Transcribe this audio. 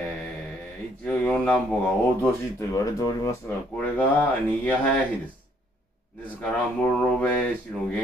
一応四男坊が大年と言われておりますが、これが逃げ早いです。ですから、室部氏の。